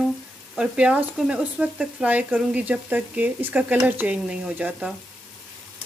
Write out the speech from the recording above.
और प्याज को मैं उस वक्त तक फ्राई करूँगी जब तक कि इसका कलर चेंज नहीं हो जाता।